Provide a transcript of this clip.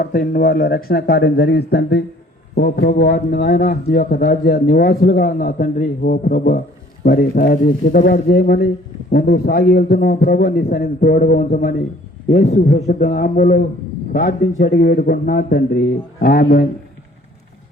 వార్త ఇన్ని వారిలో రక్షణ కార్యం జరిగింది తండ్రి. ఓ ప్రభు, వారిని నాయన నీ యొక్క రాజ్య నివాసులుగా నా తండ్రి ఓ ప్రభు మరి తయారు చేసి సిద్ధపాటు చేయమని ముందుకు సాగి వెళ్తున్నాం ప్రభు. నీ సన్నిధి తోడుగా ఉంచమని యేసు పరిశుద్ధ నామములో ప్రార్థించి అడిగి వేడుకుంటున్నాను తండ్రి, ఆమేన్.